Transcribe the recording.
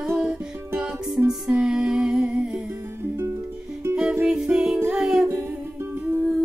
Rocks and sand, everything I ever knew.